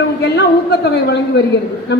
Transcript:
எல்லாம் ஊக்கத்தொகை வழங்கி வருகிறது.